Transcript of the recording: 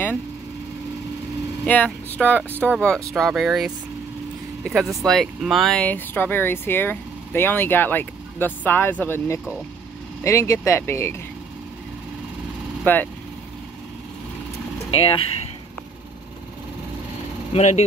Yeah, store-bought strawberries. Because it's like my strawberries here, they only got like the size of a nickel. They didn't get that big. But yeah, I'm gonna do